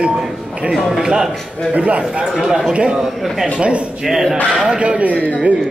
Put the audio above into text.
Okay, good luck. Good luck. Good luck. Okay? Okay. Nice? Yeah, nice. Okay.